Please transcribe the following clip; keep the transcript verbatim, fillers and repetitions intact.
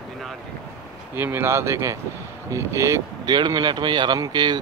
ये मीनार देखें, ये एक डेढ़ मिनट में ये हरम के।